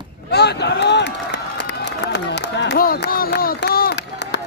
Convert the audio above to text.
লতা লতা।